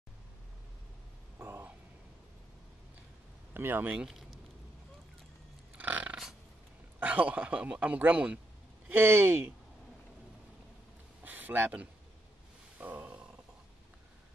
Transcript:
Oh. I'm Yao Ming. Oh, I'm a gremlin. Hey! Flapping. Oh.